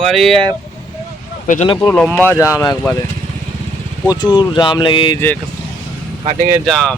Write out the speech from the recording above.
গাড়ি পেছনে পুরো লম্বা জাম, একবারে প্রচুর জাম লেগে গেছে, কাটিংয়ের জাম।